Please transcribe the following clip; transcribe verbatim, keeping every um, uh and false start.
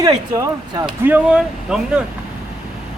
가 있죠. 자, 구형을 넘는.